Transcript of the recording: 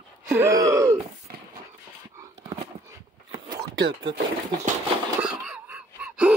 Fuck it.